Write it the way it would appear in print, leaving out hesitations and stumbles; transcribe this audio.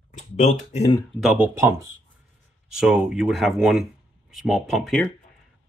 Built-in double pumps. So you would have one small pump here.